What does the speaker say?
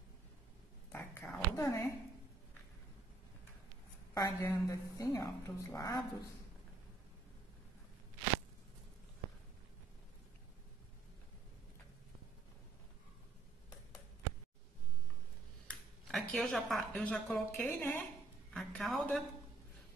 Da calda, né? Espalhando assim, ó, pros lados. Aqui eu já coloquei, né, a calda.